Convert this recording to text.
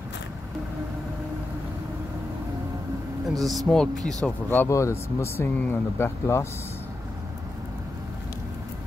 And there's a small piece of rubber that's missing on the back glass.